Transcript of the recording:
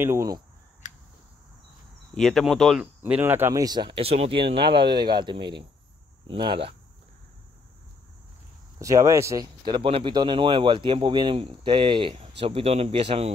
2001. Y este motor, miren la camisa, eso no tiene nada de desgaste, miren. Nada. O sea, a veces usted le pone pitones nuevos, al tiempo vienen, esos pitones empiezan.